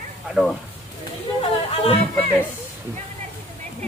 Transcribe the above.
Aduh. Pedes.